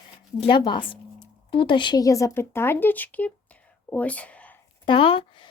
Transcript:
Для вас. Тут ще є запитаннячки. Ось. Та.